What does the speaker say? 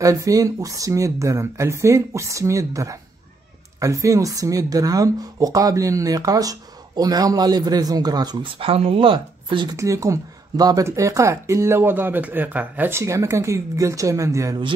2600 درهم، 2600 درهم، 2600 درهم، وقابلين النقاش ومعاهم la livraison gratuite. سبحان الله، فاش قلت لكم ضابط الايقاع الا وضابط الايقاع، هادشي كاع ما كان كيتقال الثمن ديالو.